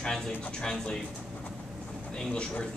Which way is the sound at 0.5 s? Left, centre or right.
Centre.